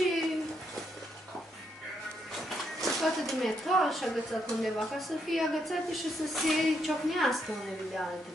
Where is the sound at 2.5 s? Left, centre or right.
Centre.